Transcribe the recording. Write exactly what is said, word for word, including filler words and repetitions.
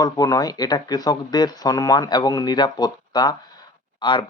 গল্প নয়, এটা কৃষকদের সম্মান এবং নিরাপত্তা আর।